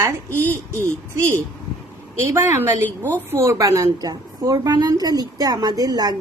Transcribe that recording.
THREE, three. এবার আমরা লিখব ফোর বানানটা। ফোর বানানটা লিখতে আমাদের লাগবে।